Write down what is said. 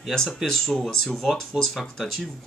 E essa pessoa, se o voto fosse facultativo,